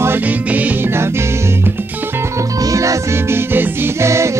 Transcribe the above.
Olingbi na mbi. Ni laa si mbi décidé.